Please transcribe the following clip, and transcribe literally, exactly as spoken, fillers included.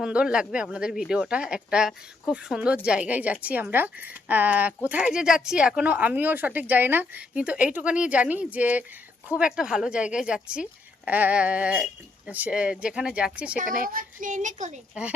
সুন্দর লাগবে আপনাদের ভিডিওটা। একটা খুব সুন্দর জায়গায় যাচ্ছি আমরা। কোথায় যে যাচ্ছি এখনও আমিও সঠিক জানি না, কিন্তু এইটুকুনি জানি যে খুব একটা ভালো জায়গায় যাচ্ছি। যেখানে যাচ্ছি সেখানে।